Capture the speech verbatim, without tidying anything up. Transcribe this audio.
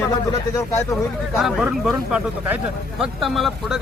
दिलं त्याच्यावर काय तर होईल की? हा, भरून भरून पाठवतो. काय तर फक्त आम्हाला पुढे.